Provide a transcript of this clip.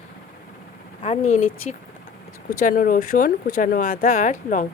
আর নিয়ে নিচ্ছি কুচানো রসুন, কুচানো আদা আর লঙ্কা।